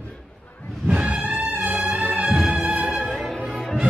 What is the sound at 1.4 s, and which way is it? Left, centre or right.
Music, right.